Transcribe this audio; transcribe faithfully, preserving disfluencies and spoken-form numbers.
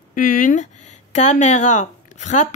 Une caméra. Frappe.